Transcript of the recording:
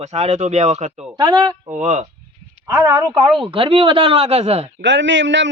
પસાડે તો બે વખત તો. તને? ઓહો. આ હારું કાળું ગરમી વધારે લાગે છે. ગરમી એમના.